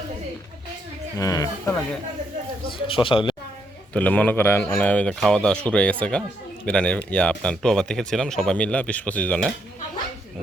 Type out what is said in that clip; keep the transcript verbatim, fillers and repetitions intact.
হুম, শশা। তাহলে মনে করেন মানে ওই যে খাওয়া দাওয়া শুরু হয়ে গেছে গা। বিরিয়ানি ইয়া আপনার টোয়া খেয়েছিলাম সবাই মিললা বিশ পঁচিশ জনে।